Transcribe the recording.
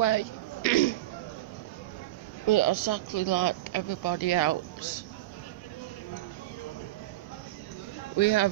Way. We are exactly like everybody else. We have